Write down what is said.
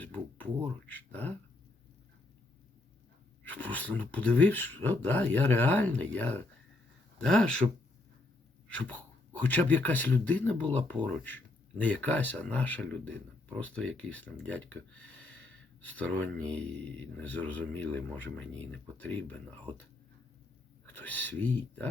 Був поруч, да? Щоб просто, ну, подивився, що да, я реальний, я, да, щоб хоча б якась людина була поруч. Не якась, а наша людина. Просто якийсь там дядько сторонній, незрозумілий, може, мені і не потрібен, а от хтось свій, да?